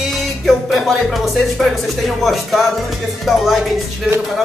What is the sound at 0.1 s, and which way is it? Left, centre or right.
Speech, centre.